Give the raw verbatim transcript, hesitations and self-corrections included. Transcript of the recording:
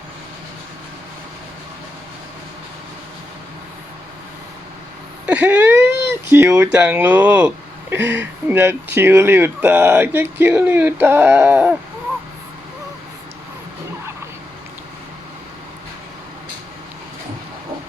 เฮ้ยคิ้วจังลูก ยักคิ้วหลิวตายักคิ้วหลิวตา